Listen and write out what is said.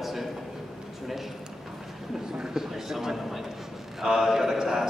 Soon? Soonish? There's someone on the mic. Yeah, I'd like to ask.